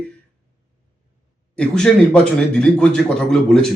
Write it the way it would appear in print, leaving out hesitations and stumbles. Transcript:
21-এর নির্বাচনে দিলীপ ঘোষ যে কথাগুলো বলেছিলেন।